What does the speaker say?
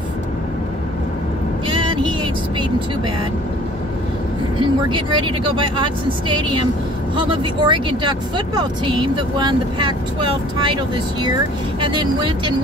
And he ain't speeding too bad. We're getting ready to go by Autzen Stadium, home of the Oregon Duck football team that won the Pac-12 title this year and then went and